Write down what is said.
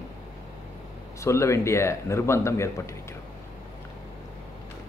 சொல்ல வேண்டிய நிர்பந்தம் ஏற்பட்டிருக்கிறது.